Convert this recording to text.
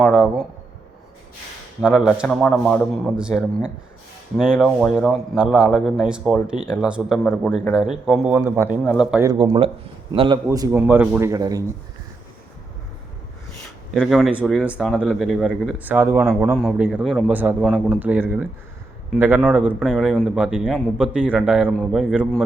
மாடாகவும் நல்ல லட்சணமான மாடும் வந்து சேருங்க. நீளம் உயரம் நல்ல அழகு, நைஸ் குவாலிட்டி எல்லாம் சுத்தமாக இருக்கக்கூடிய கிடாரி. கொம்பு வந்து பார்த்திங்கன்னா நல்ல பயிர் கொம்பில் நல்ல பூசி கொம்பாக இருக்கக்கூடிய கிடாரிங்க. இருக்க வேண்டிய சூரியன் ஸ்தானத்தில் தெளிவாக இருக்குது. சாதுவான குணம் அப்படிங்கிறது ரொம்ப சாதுவான குணத்தில் இருக்குது. இந்த கண்ணோட விற்பனை விலை வந்து பார்த்திங்கன்னா 32,000 ரூபாய். விருப்பம்.